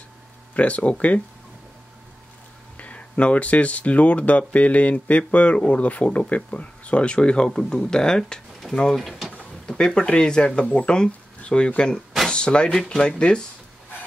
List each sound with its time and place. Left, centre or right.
0.6 s speech: left
2.8 s speech: left; by 9.3 s centre
9.4 s speech: centre